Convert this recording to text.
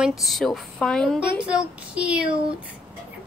Going to find it. So cute.